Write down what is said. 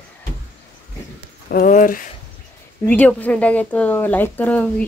और वीडियो पसंद आ गया तो लाइक करो।